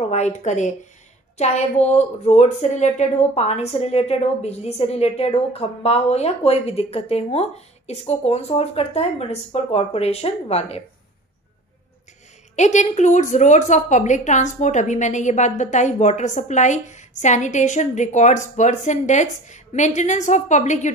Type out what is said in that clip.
Provide करे, चाहे वो रोड से रिलेटेड हो, पानी से रिलेटेड हो, बिजली से रिलेटेड हो, खंबा हो या कोई भी दिक्कतें हो, इसको कौन सॉल्व करता है? म्युनिसिपल कॉर्पोरेशन वाले। It includes roads of public transport, अभी मैंने ये बात बताई, water supply, sanitation, records, births and deaths, maintenance of public।